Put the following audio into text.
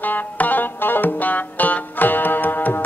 (no speech)